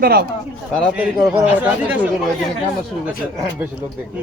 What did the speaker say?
তাড়াতাড়ি করার পর আবার কান্না শুরু করবো, এদিকে কান্না শুরু করছে বেশি লোক দেখলে।